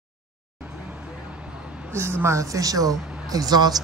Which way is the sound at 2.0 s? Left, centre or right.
Right.